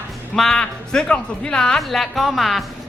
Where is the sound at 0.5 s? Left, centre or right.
Centre.